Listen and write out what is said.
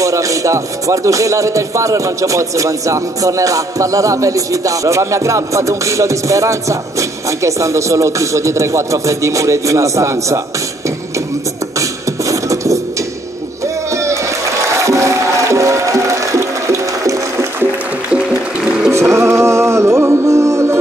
Ancora metà, guardo cielo del faro e non ci posso pensare. Tornerà, parlerà felicità. Allora mi aggrappo ad un filo di speranza, anche stando solo chiuso dietro ai quattro freddi muri di una stanza.